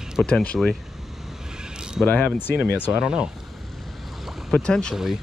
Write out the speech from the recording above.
Potentially. But I haven't seen him yet, so I don't know. Potentially.